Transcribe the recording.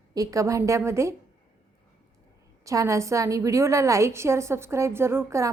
एका भांड्यामध्ये छान असं. आणि व्हिडिओला like, share, subscribe जरूर करा.